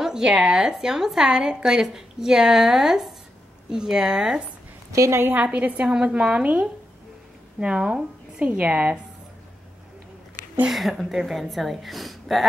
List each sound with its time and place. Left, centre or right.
0.0 s a woman's voice: centre
4.9 s a woman's voice: right
5.3 s a woman's voice: right
8.5 s a woman's voice: right
10.7 s a woman's voice: centre